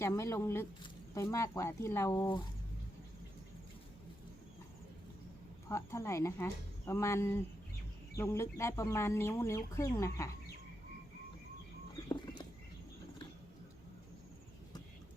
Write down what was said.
จะไม่ลงลึกไปมากกว่าที่เรา เพาะเท่าไหร่นะคะ ประมาณ ลงลึกได้ประมาณนิ้วครึ่งนะคะ